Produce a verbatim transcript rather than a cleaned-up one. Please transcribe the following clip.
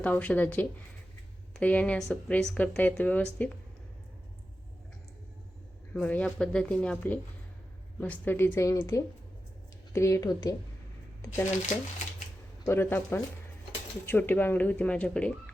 औषधाचे, तर याने असं प्रेस करता येतं व्यवस्थित. बघा, या पद्धतीने आपली मस्त डिझाईन इथे क्रिएट होते. त्याच्यानंतर परत आपण छोटी बांगडी होती माझ्याकडे.